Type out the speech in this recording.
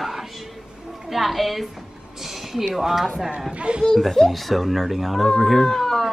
Gosh, that is too awesome. Bethany's so nerding out over here.